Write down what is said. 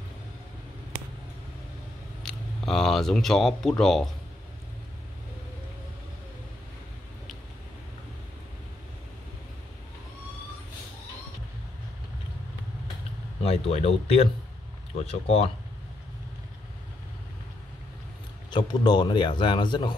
Giống chó Poodle. Ngày tuổi đầu tiên của chó con. Chó Poodle nó đẻ ra nó rất là